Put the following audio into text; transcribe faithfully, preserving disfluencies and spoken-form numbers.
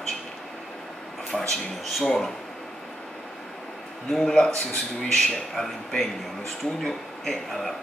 Ma facili non sono. Nulla si sostituisce all'impegno, allo studio e alla